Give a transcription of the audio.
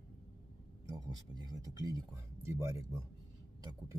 О, Господи, в эту клинику, где Барик был. Так купил.